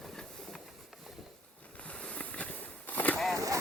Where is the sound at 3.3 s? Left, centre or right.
Right.